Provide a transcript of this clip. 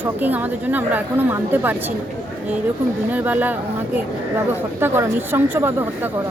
Shocking আমাদের জন্য, আমরা এখনও মানতে পারছি না এইরকম দিনের বেলা ওনাকে এভাবে হত্যা করা, নৃশংসভাবে হত্যা করা।